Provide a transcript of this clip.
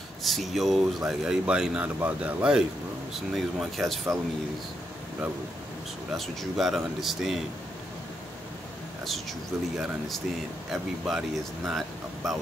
CEOs, like everybody not about that life, bro. Some niggas want to catch felonies, whatever. So that's what you gotta understand. That's what you really gotta understand. Everybody is not about